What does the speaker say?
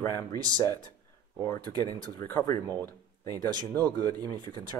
RAM reset or to get into the recovery mode, then it does you no good even if you can turn